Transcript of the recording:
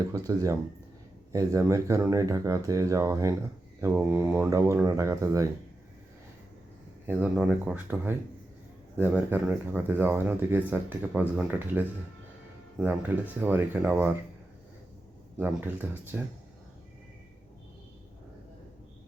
হচ্ছে জ্যাম। এই জ্যামের কারণে ঢাকাতে যাওয়া হয় না এবং মনটা বলে না ঢাকাতে যাই, এজন্য অনেক কষ্ট হয়। জ্যামের কারণে ঢাকাতে যাওয়া হয় না। ওদিকে 4 থেকে 5 ঘন্টা ঠেলেছে, জ্যাম ঠেলেছে, আবার এখানে আবার জ্যাম ঠেলতে হচ্ছে।